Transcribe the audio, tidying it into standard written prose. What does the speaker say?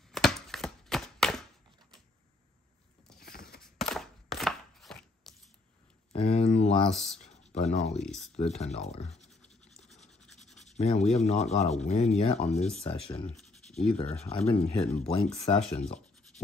And last but not least, the $10. Man, we have not got a win yet on this session either. I've been hitting blank sessions.